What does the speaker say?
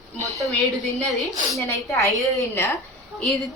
మొత్తం 7 తిన్నది, నేనైతే 5 తిన్నా. ఇది.